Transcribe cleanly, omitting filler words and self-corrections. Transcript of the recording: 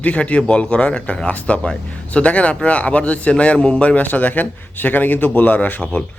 খাটিয়ে বল করার একটা রাস্তা পায়। সো দেখেন আপনারা আবার যদি চেন্নাই আর মুম্বাইয়ের ম্যাচটা দেখেন, সেখানে কিন্তু বোলাররা সফল।